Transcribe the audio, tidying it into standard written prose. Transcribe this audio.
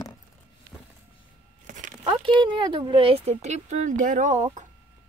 Ok, nu e o dublură, este triplul de Rock.